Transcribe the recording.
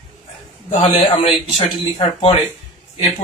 তাহলে আমরা এই বিষয়টি লেখার পরে এরপর।